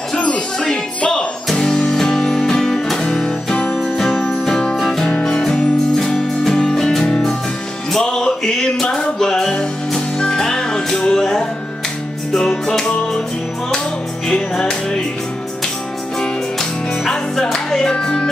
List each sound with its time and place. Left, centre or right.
0.1 s music: centre
3.7 s music: centre
14.2 s music: centre
17.0 s music: centre